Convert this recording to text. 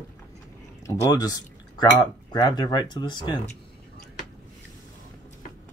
Bullet just grabbed it right to the skin.